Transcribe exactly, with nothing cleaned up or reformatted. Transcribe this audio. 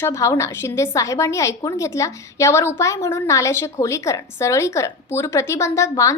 भावना शिंदे साहेबांनी ऐकून घेतल्या. यावर उपाय म्हणून नाल्याचे खोलीकरण, सरळीकरण, पूर प्रतिबंधक बांध.